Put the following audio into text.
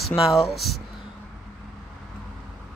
Smells.